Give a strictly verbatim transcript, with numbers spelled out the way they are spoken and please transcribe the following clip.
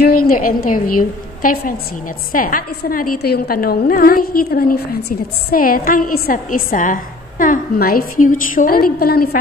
During their interview kay Francine at Seth. At isa na dito yung tanong na nakikita ba ni Francine at Seth ang isa't isa na may future? Narinig pa lang ni